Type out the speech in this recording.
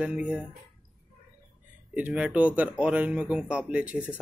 भी है। इन्वेटो अगर और एलएनबी के मुकाबले 6 से